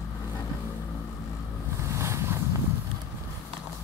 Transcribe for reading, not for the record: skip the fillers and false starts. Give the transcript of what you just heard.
(no speech)